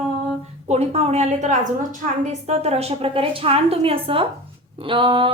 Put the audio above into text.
कोणी पाहुणे आले तर अजूनच छान दिसतं. तर अशा प्रकारे छान तुम्ही असं.